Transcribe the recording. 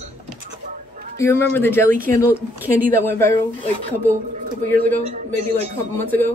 You remember the jelly candy that went viral like a couple years ago? Maybe like a couple months ago?